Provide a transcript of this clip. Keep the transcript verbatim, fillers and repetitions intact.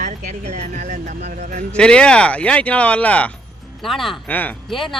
யாரும் கிடைக்கல, அதனால இந்த அம்மா கூட வந்து. சரி, ஏன் இத்தனை நாள் வரல? நானா? ஆ. ஏன்.